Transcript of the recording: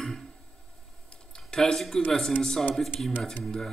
Təzyiq qüvvəsinin sabit qiymətində.